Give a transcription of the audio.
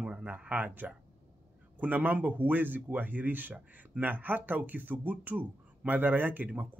Na haja. Kuna mambo huwezi kuahirisha, na hata ukithubutu madhara yake ni makubwa.